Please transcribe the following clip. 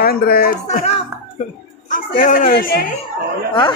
100. Sarap! Ang saya sa GLA. Ha?